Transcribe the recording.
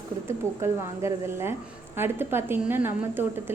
கொடுத்து பூக்கள் வாங்குறதில்ல. அடுத்து பார்த்திங்கன்னா நம்ம தோட்டத்தில்.